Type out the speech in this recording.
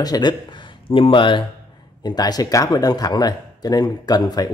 Nó sẽ đứt. Nhưng mà hiện tại sợi cáp nó đang thẳng này, cho nên mình cần phải.